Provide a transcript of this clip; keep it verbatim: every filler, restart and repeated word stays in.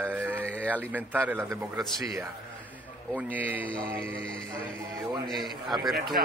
È alimentare la democrazia. Ogni, ogni apertura.